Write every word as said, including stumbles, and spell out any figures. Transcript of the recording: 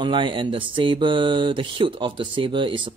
Online, and the saber, the hilt of the saber is